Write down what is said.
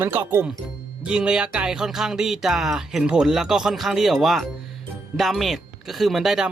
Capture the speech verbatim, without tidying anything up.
มันเกาะกลุ่ม ยิงระยะไกลค่อนข้างที่จะเห็นผลแล้วก็ค่อนข้างที่แบบว่า damage ก็คือมันได้ดา